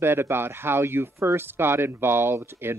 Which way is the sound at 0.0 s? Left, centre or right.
Right.